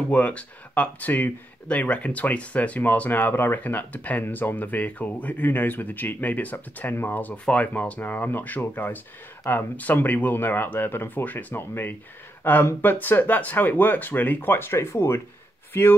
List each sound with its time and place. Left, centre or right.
0.1 s speech: centre